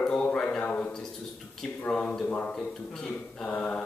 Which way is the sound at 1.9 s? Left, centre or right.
Centre.